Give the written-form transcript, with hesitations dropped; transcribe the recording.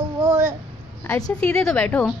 अच्छा सीधे तो बैठो।